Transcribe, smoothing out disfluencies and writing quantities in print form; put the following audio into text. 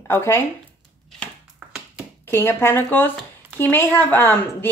Okay? King of Pentacles. He may have the